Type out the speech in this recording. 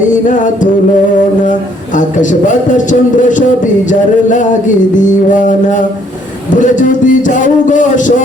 না তুলনা, আকাশ বাতাস চন্দ্র সবই যার লাগি দিওয়ানা। ভুলে যদি যাও গো।